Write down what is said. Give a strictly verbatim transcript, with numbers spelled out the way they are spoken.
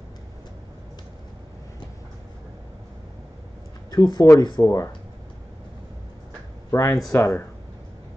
two forty-four. Brian Sutter.